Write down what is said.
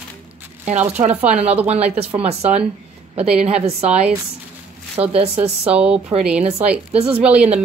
And I was trying to find another one like this for my son, but they didn't have his size. So this is so pretty. And it's like, this is really in the